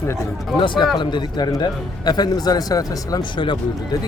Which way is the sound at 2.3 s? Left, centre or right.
Left.